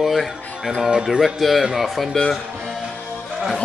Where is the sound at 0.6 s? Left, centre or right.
Centre.